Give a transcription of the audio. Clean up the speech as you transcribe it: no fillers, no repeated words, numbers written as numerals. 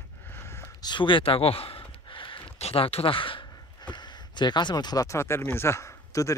수고했다고 토닥토닥 제 가슴을 토닥토닥 때리면서 두드리.